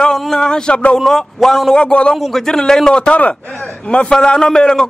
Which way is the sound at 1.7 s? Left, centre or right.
Left.